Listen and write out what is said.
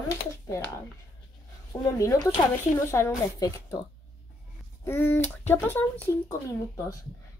Vamos a esperar unos minutos a ver si nos sale un efecto. Ya pasaron 5 minutos.